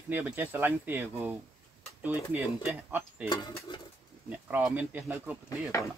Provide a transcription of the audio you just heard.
គ្នាបើចេះស្រឡាញ់គ្នាក៏ជួយគ្នាមិនចេះអត់ទេអ្នកក្រមានផ្ទះនៅគ្រប់គ្នាបង។